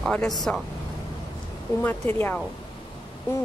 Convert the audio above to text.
Olha só, o material, um